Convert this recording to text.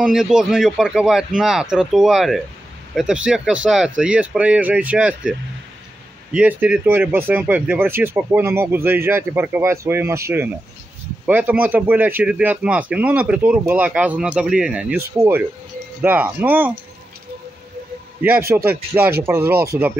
Он не должен ее парковать на тротуаре. Это всех касается. Есть проезжие части, есть территория БСМП, где врачи спокойно могут заезжать и парковать свои машины. Поэтому это были очередные отмазки. Но на Притуру было оказано давление, не спорю. Да, но я все-таки дальше продолжал сюда.